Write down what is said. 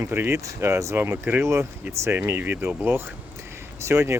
Привіт! З вами Кирило, і це мій відеоблог. Сьогодні я